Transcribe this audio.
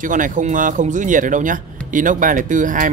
Chứ con này không giữ nhiệt được đâu nhá. Inox 304 2.